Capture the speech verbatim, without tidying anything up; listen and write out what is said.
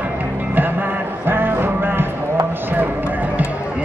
I might find the right one to settle down.